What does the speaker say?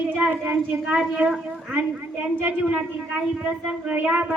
विचार, त्यांचे कार्य आणि त्यांच्या जीवनातील काही प्रसंग या.